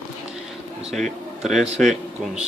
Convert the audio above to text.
Ese 13,5.